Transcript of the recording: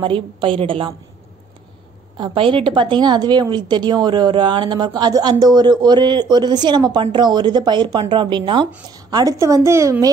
மாதிரி பயிரிடலாம். பயிரிட்டு பார்த்தீங்கன்னா அதுவே உங்களுக்கு தெரியும், ஒரு ஒரு ஆனந்தமாக இருக்கும். அது அந்த ஒரு ஒரு ஒரு விஷயம் நம்ம பண்ணுறோம், ஒரு இது பயிர் பண்ணுறோம் அப்படின்னா அடுத்து வந்து.